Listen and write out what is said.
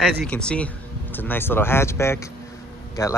As you can see, it's a nice little hatchback. Got